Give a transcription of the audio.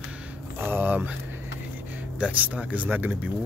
That stock is not going to be